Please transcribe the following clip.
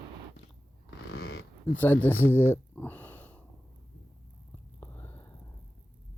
চাইতেছি যে।